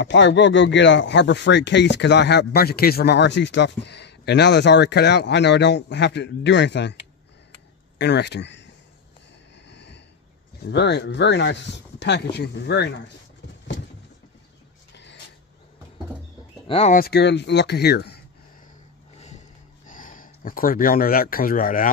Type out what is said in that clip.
I probably will go get a Harbor Freight case because I have a bunch of cases for my RC stuff. And now that's already cut out, I know I don't have to do anything. Interesting. Very, very nice packaging. Very nice. Now let's go look here. Of course, we all know that comes right out.